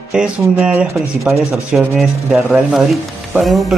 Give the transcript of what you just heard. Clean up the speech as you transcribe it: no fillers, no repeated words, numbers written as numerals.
Es una de las principales opciones del Real Madrid para un